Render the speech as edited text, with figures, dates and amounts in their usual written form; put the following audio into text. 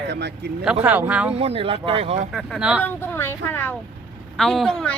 จะมากิน กับข้าวเฮา ลุงม่อนนี่รักไก่เขา เนาะ ลงตรงไหนคะเรา เอา กินตรงไหน